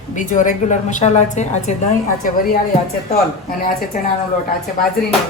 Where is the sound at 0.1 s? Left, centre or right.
Left.